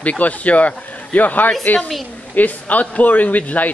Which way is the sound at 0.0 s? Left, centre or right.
Left.